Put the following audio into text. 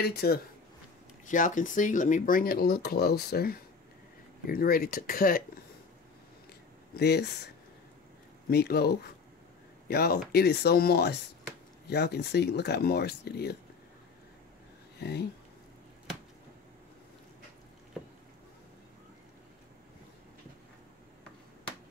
Ready to, as y'all can see, let me bring it a little closer. You're ready to cut this meatloaf. Y'all, it is so moist. Y'all can see, look how moist it is. Okay.